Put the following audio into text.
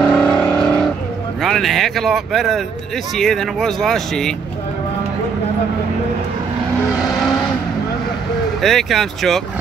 Running a heck of a lot better this year than it was last year. Here comes Chook.